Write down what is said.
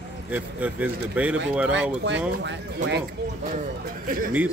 If it's debatable at all with Clone, come on. Me.